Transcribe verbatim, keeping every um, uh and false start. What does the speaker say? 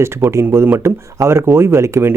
Test போட்டியின் போது மட்டும் அவருக்கு ஓய்வு அளிக்க வேண்டும்.